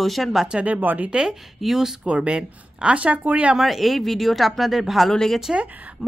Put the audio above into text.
Lotion বাচ্চাদের বডিতে use করবেন। আশা করি আমার এই ভিডিওটা আপনাদের ভালো লেগেছে।